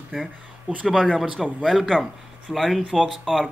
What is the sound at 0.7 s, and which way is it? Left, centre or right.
Speech, right.